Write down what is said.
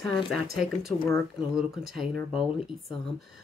Sometimes I take them to work in a little container bowl and eat some.